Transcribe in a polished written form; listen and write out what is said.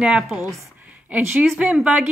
Apples. And she's been bugging